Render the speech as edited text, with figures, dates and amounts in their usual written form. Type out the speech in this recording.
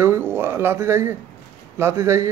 लाते जाइए, लाते जाइए।